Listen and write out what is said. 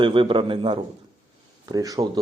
Вибраний народ. Прийшов до